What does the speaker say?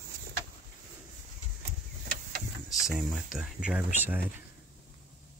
Same with the driver's side.